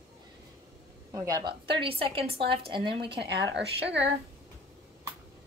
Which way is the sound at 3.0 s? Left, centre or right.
Right.